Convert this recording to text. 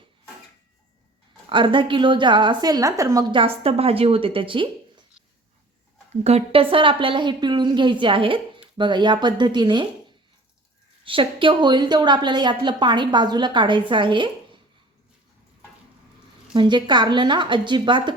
अर्धा किलो असेल ना तर मग जास्त भाजी होते त्याची. घट्टसर आपल्याला हे पिळून घ्यायचे आहेत. बघा या पद्धतीने शक्य होईल तेवढं आपल्याला यातलं पाणी बाजूला काढायचं आहे, म्हणजे कारलं ना अजिबात.